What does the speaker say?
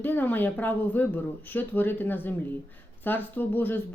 Людина має право вибору, що творити на землі. Царство Боже.